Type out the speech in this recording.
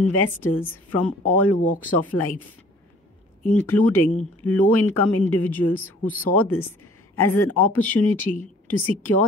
Investors from all walks of life, including low-income individuals who saw this as an opportunity to secure.